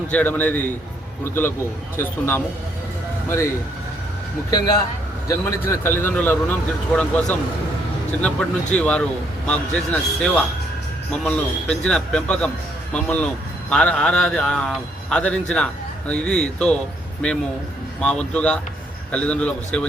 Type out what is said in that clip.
చేయడం అనేది వృద్ధులకు చేస్తున్నాము. మరి ముఖ్యంగా జన్మనిచ్చిన తల్లిదండ్రుల రుణం తీర్చుకోవడం కోసం చిన్నప్పటి నుంచి వారు మాకు చేసిన సేవ, మమ్మల్ని పెంచిన పెంపకం, మమ్మల్ని ఆదరించిన ఇదితో మేము మా వంతుగా తల్లిదండ్రులకు సేవ.